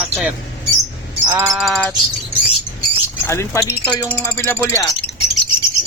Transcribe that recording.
Master. At alin pa dito yung available ya?